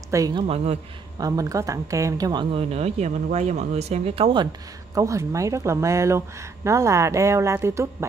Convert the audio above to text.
Tiền á mọi người. Mà mình có tặng kèm cho mọi người nữa. Giờ mình quay cho mọi người xem cái cấu hình. Cấu hình máy rất là mê luôn. Nó là Dell Latitude.